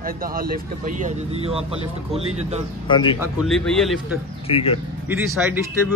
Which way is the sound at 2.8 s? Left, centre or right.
Centre.